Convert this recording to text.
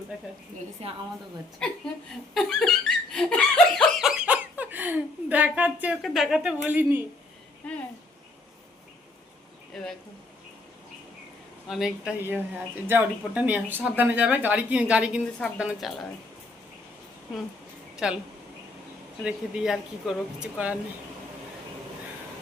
দেখাচ্ছে। সে আমাদের করছে। দেখাচ্ছে, ওকে দেখাতে বলিনি। হ্যাঁ, এ দেখো অনেকটা ইয়ে হয়ে আছে। যাও রিপোর্টটা নিয়ে আসো, সাবধানে যাবে, গাড়ি কিন্তু সাবধানে চালাবে। চলো রেখে দিই, আর কি করবো, কিছু করার নেই।